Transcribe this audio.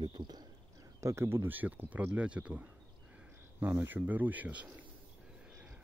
Тут. Так и буду сетку продлять эту. На ночь уберу сейчас.